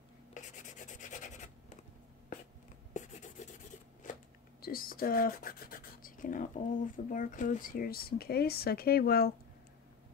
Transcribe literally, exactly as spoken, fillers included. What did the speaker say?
Just, uh, taking out all of the barcodes here just in case. Okay, well,